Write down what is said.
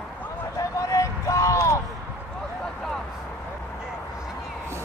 Lewa ręka!